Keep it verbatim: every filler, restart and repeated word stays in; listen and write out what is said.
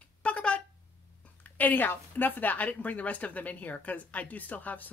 Pucker butt! Anyhow, enough of that. I didn't bring the rest of them in here because I do still have some.